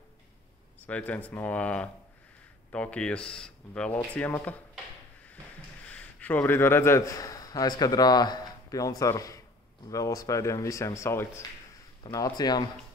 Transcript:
Sveiciens no Tokijas velociemata. Šobrīd var redzēt aizkadrā pilns ar velosipēdiem, visiem salikts pa nācijām.